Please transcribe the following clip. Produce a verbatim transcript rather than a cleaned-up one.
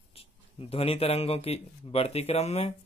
ध्वनि तरंगों की बढ़ती क्रम में।